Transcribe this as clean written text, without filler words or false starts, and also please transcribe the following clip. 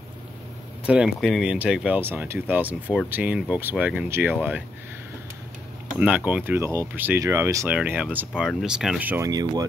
Today I'm cleaning the intake valves on a 2014 Volkswagen GLI. I'm not going through the whole procedure, obviously I already have this apart. I'm just kind of showing you what